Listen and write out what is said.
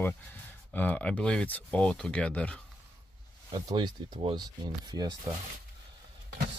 I believe it's all together. At least it was in Fiesta.